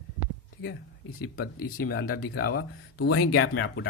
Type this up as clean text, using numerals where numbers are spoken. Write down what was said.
ठीक है, इसी में अंदर दिख रहा होगा, तो वही गैप में आपको।